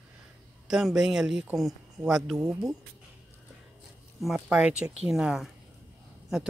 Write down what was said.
Também ali com o adubo. Uma parte aqui na